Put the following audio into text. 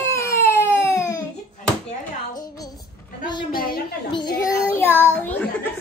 Bị hư rồi.